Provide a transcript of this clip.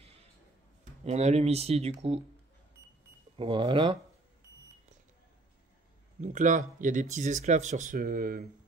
On allume ici du coup. Voilà. Donc là, il y a des petits esclaves sur ce.